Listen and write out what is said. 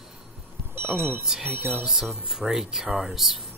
I will take out some freight cars.